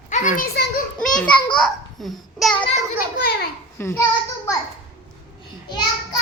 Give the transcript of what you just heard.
आता मी सांगू, मी सांगू. देवा तू, देवा तू बस. एक.